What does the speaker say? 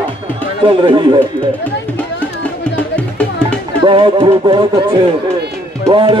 चल रही है। बहुत बहुत अच्छे।